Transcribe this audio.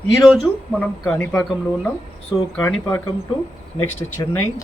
ఈరోజు మనం కాణిపాకంలో ఉన్నాం. So Kanipakam to next Chennai.